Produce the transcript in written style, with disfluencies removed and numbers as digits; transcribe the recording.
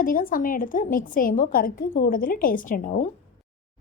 അധികം സമയമെടുത്ത് മിക്സ് ചെയ്യുമ്പോൾ കറിക്ക് കൂടുതൽ ടേസ്റ്റ് ഉണ്ടാവും.